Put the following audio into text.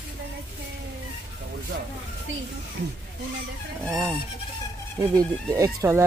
Oh, maybe the extra.